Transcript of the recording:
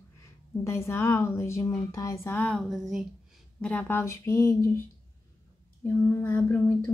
das aulas, de montar as aulas e gravar os vídeos. Eu não abro muito.